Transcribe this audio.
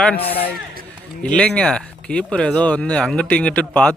இல்லைங்க, கீப்பர் ஏதோ வந்து அங்கிட்டு இங்கிட்டு பார்த்து.